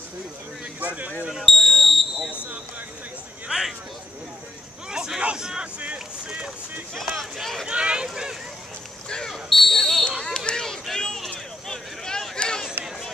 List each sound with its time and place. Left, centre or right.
0.7 s speech: right
1.4 s speech: centre
3.4 s speech: centre
4.9 s hubbub: centre
5.2 s speech: centre
5.8 s vehicle: right
7.6 s speech: right
8.1 s a sound: centre
10.2 s a sound: centre